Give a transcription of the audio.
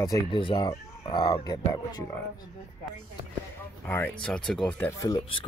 I'll take this out. I'll get back with you guys. Alright, so I took off that Phillips.